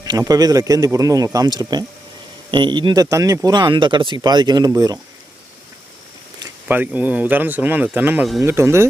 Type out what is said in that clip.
அப்போவே இதில் கேந்தி போட்டுன்னு உங்களுக்கு காமிச்சிருப்பேன். இந்த தண்ணி பூரா அந்த கடைசிக்கு பாதிக்கு எங்கிட்டும் போயிடும். பாதி உதாரணம் சொல்லணும்னா அந்த தென்னை மரம் இங்கிட்டு வந்து.